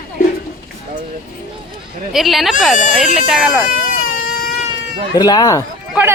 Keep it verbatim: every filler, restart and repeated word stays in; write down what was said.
ಇರ್ಲೇನಪ್ಪ ಅದು? ಇರ್ಲಿ, ತಗಲ್ಲ. ಇರ್ಲಾ? ಕೊಡ.